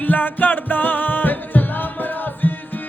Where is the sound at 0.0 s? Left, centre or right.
Left.